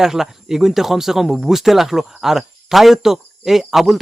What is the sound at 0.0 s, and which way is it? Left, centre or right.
Speech, centre.